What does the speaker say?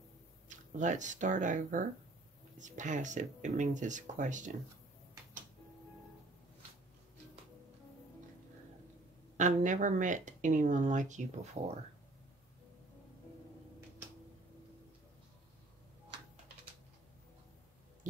Let's start over. It's passive. It means it's a question. I've never met anyone like you before.